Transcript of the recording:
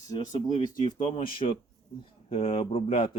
Особливість її в тому, що обробляти.